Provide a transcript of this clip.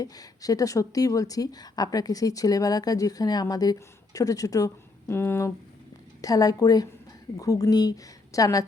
সেটা সত্যিই বলছি আপনাকে সেই ছেলেবেলাকার যেখানে আমাদের ছোটো ছোটো ঠেলায় করে ঘুগনি, চানাচুর।